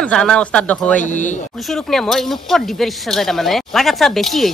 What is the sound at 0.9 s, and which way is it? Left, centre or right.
Speech, left.